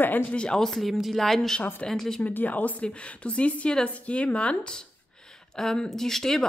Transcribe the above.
Endlich ausleben, die Leidenschaft endlich mit dir ausleben. Du siehst hier, dass jemand die Stäbe